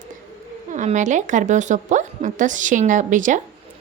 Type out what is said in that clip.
ಆಮೇಲೆ ಕರಿಬೇವು ಸೊಪ್ಪು ಮತ್ತು ಶೇಂಗಾ ಬೀಜ.